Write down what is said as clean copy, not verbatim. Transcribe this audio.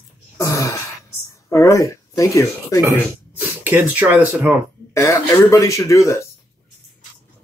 All right. Thank you. Thank you. Kids, try this at home. Everybody should do this.